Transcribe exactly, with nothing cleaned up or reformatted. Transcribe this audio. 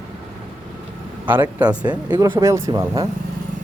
আরেকটা আছে, এগুলো সব এলসি মাল, হ্যাঁ।